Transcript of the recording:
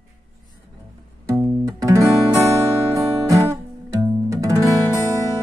(no speech)